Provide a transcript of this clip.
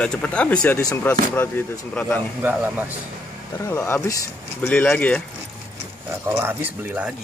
Cepet habis ya disemprot-semprot gitu semprotan. Ya, enggak lah, Mas. Ntar kalau habis beli lagi ya. Nah, kalau habis beli lagi.